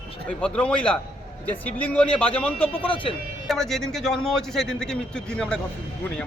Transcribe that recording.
ওই ভদ্রমহিলা যে শিবলিঙ্গ নিয়ে বাজে মন্তব্য করেছেন, আমরা যেদিনকে জন্ম হয়েছি সেই দিন থেকে মৃত্যুর দিন আমরা গুনি।